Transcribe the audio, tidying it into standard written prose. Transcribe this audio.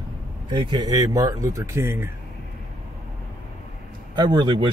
AKA Martin Luther King. I really wish